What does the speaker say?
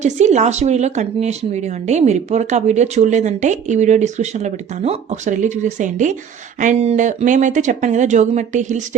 వచ్చేసి లాస్ట్ వీడియోలో continuation video అండి. మీరు ఇప్పటివరకు ఆ వీడియో చూడలేదంటే ఈ వీడియో డిస్క్రిప్షన్లో పెడతాను, ఒకసారి వెళ్ళి చూసేసేయండి. అండ్ మేమైతే చెప్పాను కదా, జోగిమట్టి హిల్.